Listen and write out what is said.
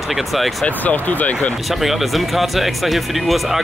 Gezeigt. Hättest auch du sein können. Ich habe mir gerade eine SIM-Karte extra hier für die USA